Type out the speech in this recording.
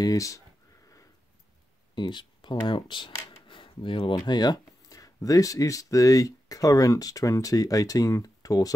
Is pull out the other one here. This is the current 2018 torso.